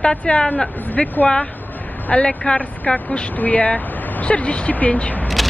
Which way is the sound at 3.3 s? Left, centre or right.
Left.